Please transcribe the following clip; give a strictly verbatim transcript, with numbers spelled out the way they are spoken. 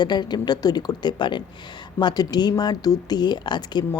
আইটেমটা তৈরি করতে পারেন। মাত্র ডিম আর দুধ দিয়ে আজকে।